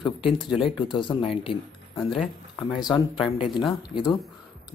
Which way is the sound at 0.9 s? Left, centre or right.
Centre.